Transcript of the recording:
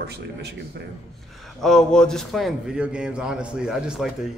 Partially a Michigan fan. Oh, well, just playing video games, honestly. I just like the,